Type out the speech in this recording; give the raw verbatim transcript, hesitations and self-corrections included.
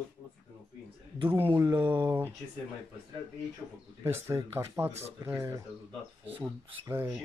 Drumul uh, peste Carpați spre sud, spre.